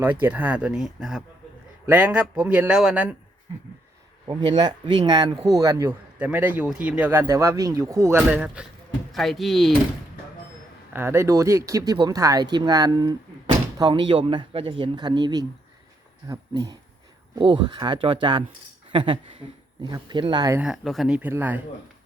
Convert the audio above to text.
175ตัวนี้นะครับ แรงครับผมเห็นแล้ววันนั้น ผมเห็นแล้ววิ่งงานคู่กันอยู่ แต่ไม่ได้อยู่ทีมเดียวกัน แต่ว่าวิ่งอยู่คู่กันเลยครับ ใครที่ ได้ดูที่คลิปที่ผมถ่ายทีมงาน ทองนิยมนะ ก็จะเห็นคันนี้วิ่ง นะครับนี่ โอ้ขาจอจาน นี่ครับ paint ลายนะฮะรถคันนี้ paint ลาย